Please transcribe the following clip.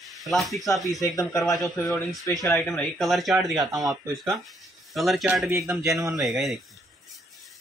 Classic सा piece है एकदम, करवा चौथ के according special item रहेगी। कलर चार्ट दिखाता हूँ आपको इसका, कलर चार्ट भी एकदम जेन्युइन रहेगा। ये देखिए।